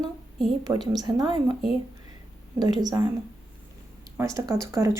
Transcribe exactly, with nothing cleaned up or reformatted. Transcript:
І потім згинаємо і дорізаємо. Ось така цукерочка.